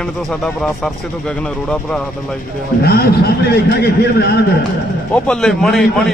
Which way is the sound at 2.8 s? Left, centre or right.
Left.